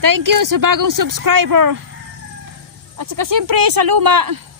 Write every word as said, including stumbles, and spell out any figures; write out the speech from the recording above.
Thank you sa bagong subscriber. At saka siyempre sa luma.